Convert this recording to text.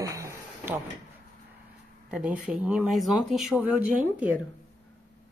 Ó, tá bem feinho, mas ontem choveu o dia inteiro.